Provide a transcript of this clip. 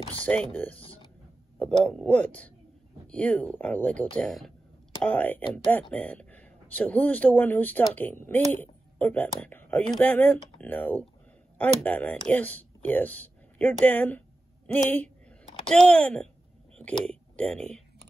Saying this. About what? You are Lego Dan. I am Batman. So who's the one who's talking? Me or Batman? Are you Batman? No. I'm Batman. Yes, yes. You're Dan. Me. Dan! Okay, Danny.